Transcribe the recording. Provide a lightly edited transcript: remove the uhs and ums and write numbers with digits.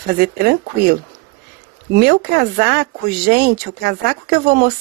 Fazer tranquilo. O meu casaco, gente, o casaco que eu vou mostrar.